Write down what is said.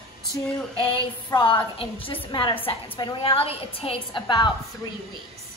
to a frog in just a matter of seconds. But in reality, it takes about 3 weeks.